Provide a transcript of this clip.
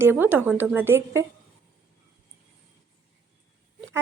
দেবো তখন তোমরা দেখবে।